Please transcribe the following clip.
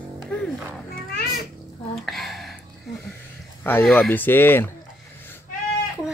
Ayo habisin.